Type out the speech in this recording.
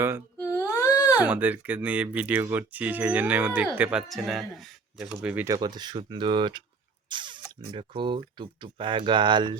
তোমাদেরকে নিয়ে ভিডিও করছি, সেই জন্য ও দেখতে পাচ্ছে না। দেখো বেবিটা কত সুন্দর, দেখো টুপটুপা গাল।